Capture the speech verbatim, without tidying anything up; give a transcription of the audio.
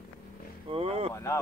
Oo. Tama na.